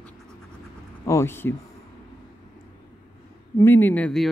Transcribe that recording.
Όχι. Μην είναι δύο.